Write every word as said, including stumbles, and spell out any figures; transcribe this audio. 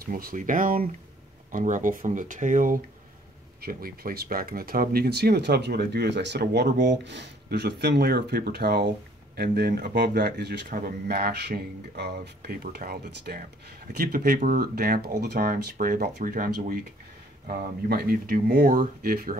It's mostly down, unravel from the tail, gently place back in the tub. And you can see in the tubs what I do is I set a water bowl, there's a thin layer of paper towel, and then above that is just kind of a mashing of paper towel that's damp. I keep the paper damp all the time, spray about three times a week. Um, you might need to do more if you're